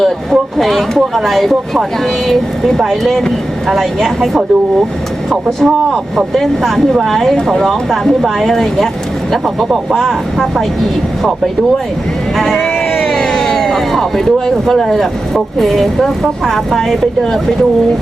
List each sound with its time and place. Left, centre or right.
0.0 s speech: centre
9.9 s speech: centre
12.4 s speech: centre
12.6 s a sound: centre
15.5 s speech: centre